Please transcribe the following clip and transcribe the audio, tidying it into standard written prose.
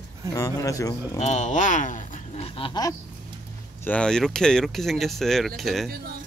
하나 줘. 와. 자, 이렇게 생겼어요. 이렇게.